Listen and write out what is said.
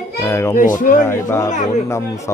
Đây, có 1, 2, 3, 4, 5, 6.